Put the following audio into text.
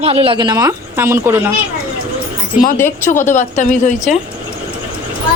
ভালো লাগে না মা, এমন করো না। মা দেখছো কত বাচ্চামিজ হয়েছে।